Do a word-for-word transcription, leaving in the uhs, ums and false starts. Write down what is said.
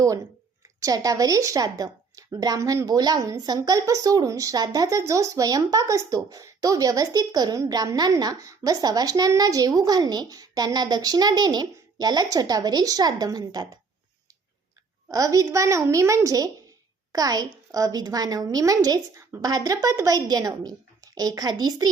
दोन. चटावरील श्राद्ध. ब्राह्मण बोलावून संकल्प सोडून श्राद्धाचा जो स्वयंपाक असतो तो व्यवस्थित करून ब्राह्मणांना व सवाष्णांना जेवू घालणे, त्यांना दक्षिणा देणे याला चटावरील श्राद्ध म्हणतात. अविधवा नवमी म्हणजे काय? अविधवा नवमी म्हणजेच भाद्रपद वैद्य नवमी. एखादी स्त्री.